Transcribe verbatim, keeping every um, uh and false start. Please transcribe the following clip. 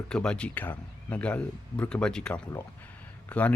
Berkebajikan, negara berkebajikan pula. Kerana